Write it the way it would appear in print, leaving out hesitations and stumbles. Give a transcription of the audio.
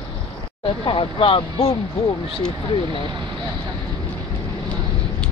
Part bara boom boom, she threw me.